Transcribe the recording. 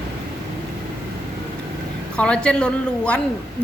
คอลลาเจนล้วนๆ